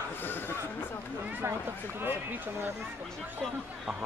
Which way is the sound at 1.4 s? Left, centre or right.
Right.